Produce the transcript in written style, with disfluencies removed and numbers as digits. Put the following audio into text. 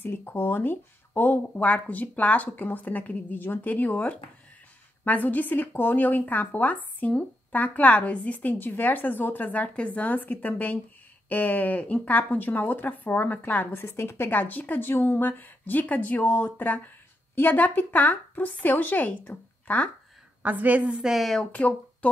Silicone ou o arco de plástico que eu mostrei naquele vídeo anterior. Mas o de silicone eu encapo assim, tá? Claro, existem diversas outras artesãs que também encapam de uma outra forma. Claro, vocês têm que pegar dica de uma, dica de outra e adaptar pro seu jeito, tá? Às vezes é o que eu tô